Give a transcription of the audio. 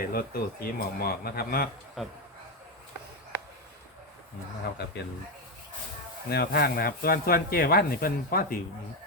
รถตู้สีหมอกๆนะครับเนาะ ครับ นะครับก็เป็น แนวทางนะครับ ส่วนเจวันนี่เพิ่นพ่อสิ